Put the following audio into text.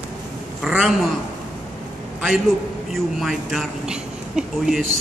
Rama, I love you, my darling. Oh yes.